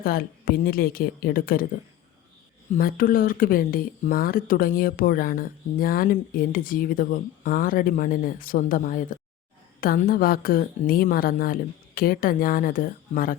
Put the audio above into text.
കാൽ പിന്നിലേക്ക് എടുക്കരുത്. മറ്റുള്ളവർക്ക് വേണ്ടി മാറിത്തുടങ്ങിയപ്പോഴാണ് ഞാനും എന്റെ ജീവിതവും ആറടി മണ്ണിന് സ്വന്തമായത്. തന്ന വാക്ക് നീ മറന്നാലും കേട്ട ഞാനത് മറക്കില്ല.